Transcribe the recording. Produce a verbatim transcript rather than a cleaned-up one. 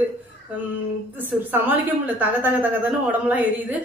சமாளிக்க முடியல, தக தக தகதன்னு உடம்புலாம் எரியுது.